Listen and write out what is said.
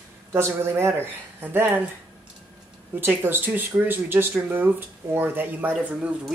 Doesn't really matter. And then we take those two screws we just removed, or that you might have removed.